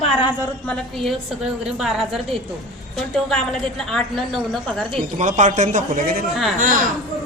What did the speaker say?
12,000 मला PF सगळे वगैरे 12,000 देतो, पण तो काय आम्हाला देत नाही, 8 न 9 न पगार देतो. तुम्हाला पार्ट टाइम दाखवलं का त्यांनी? हा.